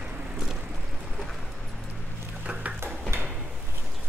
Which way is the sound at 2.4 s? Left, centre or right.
Right.